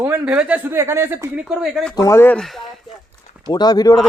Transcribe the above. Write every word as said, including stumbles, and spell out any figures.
সৌমেন ভেবেছে শুধু এখানে এসে পিকনিক করবো, এখানে। তোমাদের ওটা ভিডিওটা।